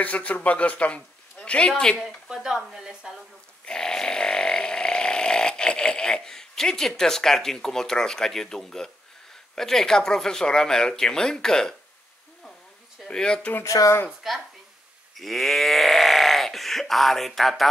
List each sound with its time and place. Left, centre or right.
0.0 s a man's voice: left
2.0 s a woman's voice: centre
3.6 s a sound: centre
7.0 s speech: centre
13.0 s speech: centre
13.7 s speech: left
14.2 s speech: centre